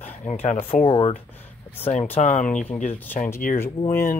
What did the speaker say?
and kind of forward at the same time, and you can get it to change gears when